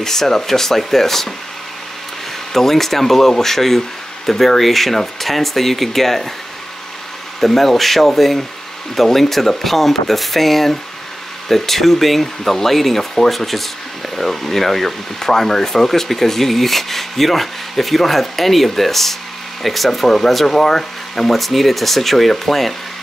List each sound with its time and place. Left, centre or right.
0.0 s speech: centre
2.5 s speech: centre
7.3 s speech: centre